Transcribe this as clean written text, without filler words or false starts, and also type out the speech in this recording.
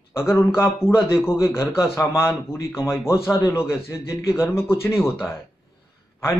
अगर उनका आप पूरा देखोगे, घर का सामान, पूरी कमाई, बहुत सारे लोग ऐसे हैं जिनके घर में कुछ नहीं होता है।